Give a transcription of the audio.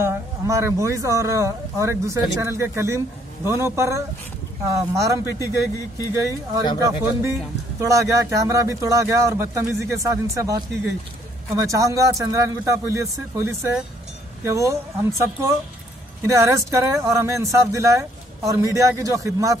हमारे मोइज़ और एक दूसरे चैनल के कलीम, दोनों पर मारम पीटी की गई और इनका फोन भी तोड़ा गया, कैमरा भी तोड़ा गया और बदतमीजी के साथ इनसे बात की गई। तो मैं चाहूँगा चंद्रायनगुट्टा पुलिस से कि वो हम सबको इन्हें अरेस्ट करे और हमें इंसाफ दिलाए और मीडिया की जो खिदमत।